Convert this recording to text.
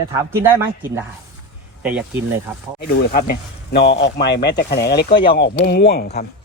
แต่ถามกินได้ไหมกินได้ แต่อย่ากินเลยครับเพราะให้ดูเลยครับเนี่ยหนอออกใหม่แม้แต่แขนงอะไรก็ยังออกม่วงๆครับ